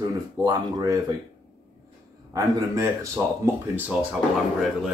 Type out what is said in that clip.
Spoon of lamb gravy. I'm going to make a sort of mopping sauce out of lamb gravy later.